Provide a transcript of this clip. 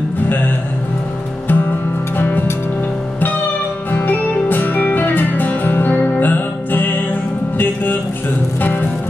Hopped in the pickup truck.